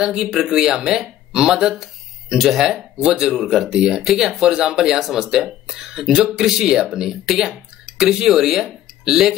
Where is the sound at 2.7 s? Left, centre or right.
Centre.